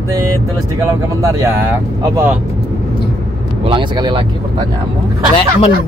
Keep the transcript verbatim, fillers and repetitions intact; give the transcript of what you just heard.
Tulis di kolom komentar ya. Apa? Ulangi sekali lagi pertanyaanmu. Lek.